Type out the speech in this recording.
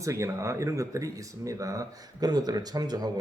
분석이나 이런 것들이 있습니다. 그런 것들을 참조하고.